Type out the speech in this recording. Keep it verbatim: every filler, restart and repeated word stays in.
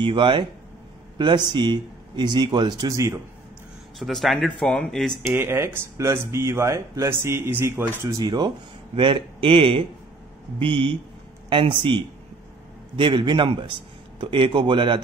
Y plus C is equals to zero. So the standard form is ax plus by plus c is equals to zero, where a, b and c, they will be numbers. तो a को बोला जाता